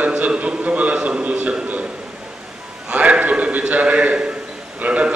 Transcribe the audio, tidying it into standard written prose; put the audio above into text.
त्यांचं दुःख मला समजू शकतं. आहे थोडे बिचारे रडत.